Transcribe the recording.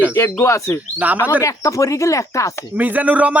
এগো আছে। না, আমাদের একটা পড়ে গেলে একটা আছে। মিজানুর রহমান।